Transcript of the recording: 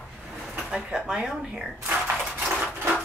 I cut my own hair.